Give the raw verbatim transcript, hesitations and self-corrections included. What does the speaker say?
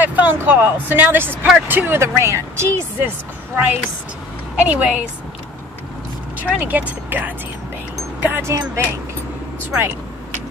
Phone call. So now this is part two of the rant. Jesus Christ. Anyways, I'm trying to get to the goddamn bank. Goddamn bank. That's right.